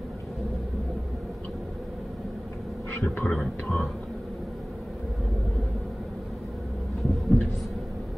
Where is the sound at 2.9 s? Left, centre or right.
Left.